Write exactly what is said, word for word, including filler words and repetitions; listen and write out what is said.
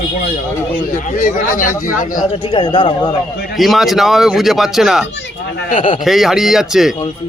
আচ্ছা ঠিক আছে, দাঁড়াও দাঁড়াও। কি মাছ নামাবে বুঝে পাচ্ছে না, খেয়েই হারিয়ে যাচ্ছে।